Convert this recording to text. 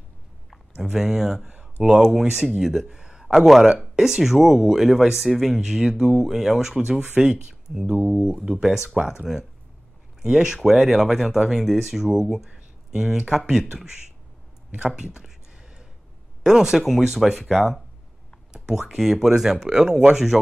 Venha logo em seguida. Agora, esse jogo ele vai ser vendido, é um exclusivo fake do PS4, né? E a Square, ela vai tentar vender esse jogo em capítulos. Em capítulos. Eu não sei como isso vai ficar, porque, por exemplo, eu não gosto de jogos.